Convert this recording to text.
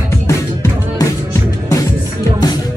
Dans la rue se joue ce silence.